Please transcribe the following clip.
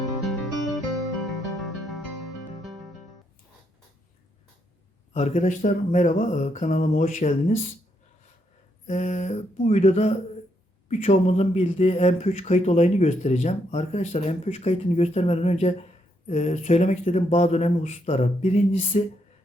Arkadaşlar merhaba, kanalıma hoş geldiniz. Bu videoda birçoğumuzun bildiği MP3 kayıt olayını göstereceğim. Arkadaşlar, MP3 kayıtını göstermeden önce söylemek istediğim bazı önemli hususlar var. Birincisi,